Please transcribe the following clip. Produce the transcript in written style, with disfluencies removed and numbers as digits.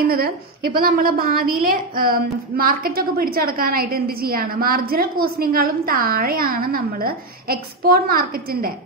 ഇപ്പൊ നമ്മൾ ഭാവിയിലെ മാർക്കറ്റൊക്കെ പിടിച്ചടക്കാനായിട്ട് എന്ത് ചെയ്യാണ്? മാർജിനൽ കോസ്റ്റിനേക്കാളും താഴെയാണ് നമ്മൾ എക്സ്പോർട്ട് മാർക്കറ്റിന്റെ.